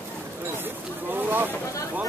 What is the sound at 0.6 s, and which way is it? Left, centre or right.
Vehicle, right.